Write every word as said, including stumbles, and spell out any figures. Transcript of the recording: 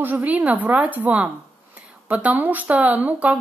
Же время врать вам. Потому что, ну, как